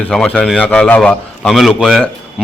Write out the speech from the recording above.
સમસ્યાનું નિરાકરણ લાવવા અમે લોકોએ.